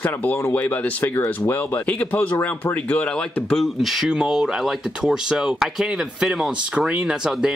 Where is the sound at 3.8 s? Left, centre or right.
Centre.